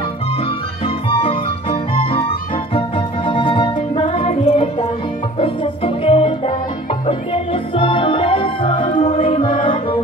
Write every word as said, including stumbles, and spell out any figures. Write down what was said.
Marieta, no seas coqueta, porque los hombres son muy malos.